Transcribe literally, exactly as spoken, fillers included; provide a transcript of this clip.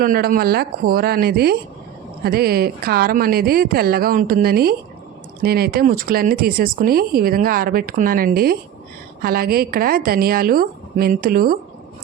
ఉండడం వల్ల కూర అనేది, అదే కారం అనేది తెల్లగా ఉంటుందని నేనైతే ముచ్చుకులన్నీ తీసేసుకుని ఈ విధంగా ఆరబెట్టుకున్నానండి. అలాగే ఇక్కడ ధనియాలు, మెంతులు.